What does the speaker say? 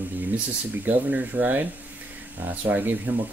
The Mississippi Governor's Ride. So I gave him a